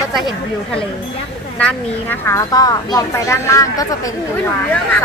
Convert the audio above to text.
ก็จะเห็นวิวทะเล ด้านนี้นะคะ แล้วก็มองไปด้านล่างก็จะเป็นตัว